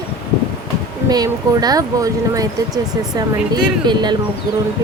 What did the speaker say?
మేము కూడా భోజనం అయితే చేసేసామండి. పిల్లలు ముగ్గురు.